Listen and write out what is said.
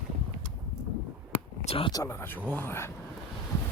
자, 잘라가지고.